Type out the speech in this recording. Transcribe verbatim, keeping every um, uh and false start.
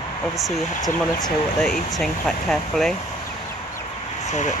Obviously you have to monitor what they're eating quite carefully so that